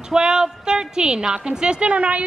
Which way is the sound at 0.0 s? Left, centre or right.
Centre.